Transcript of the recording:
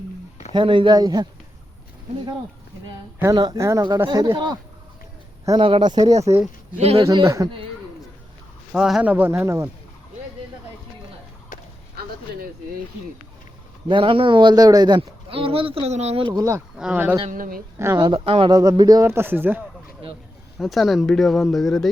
হ্যাঁ নই যাই, হ্যাঁ হ্যাঁ হ্যাঁ কাটা সেরি, হ্যাঁ কাটা সেরি আছে সুন্দর সুন্দর। হ্যাঁ হ্যাঁ বোন, হ্যাঁ বোন, দেন আপনার মোবাইল দিয়ে উড়াই দেন। আমার মোবাইল তোলা, আমার মোবাইল খোলা। আমার তো ভিডিও করতেছি যে। আচ্ছা নেন, ভিডিও বন্ধ করে দেই।